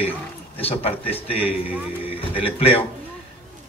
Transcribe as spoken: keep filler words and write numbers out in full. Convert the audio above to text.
Esa parte este, del empleo.